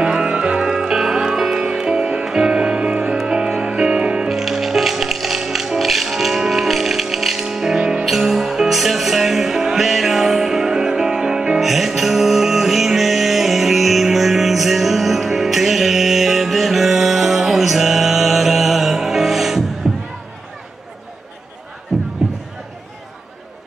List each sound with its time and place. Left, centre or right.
0.0 s music: centre
4.3 s music: centre
21.9 s music: centre